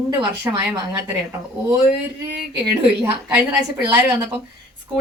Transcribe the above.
2 വർഷമായ മാങ്ങാത്തര കേട്ടോ, ഒരു കേടുമില്ല. കഴിഞ്ഞ പ്രാവശ്യം പിള്ളേർ വന്നപ്പം സ്കൂളിൽ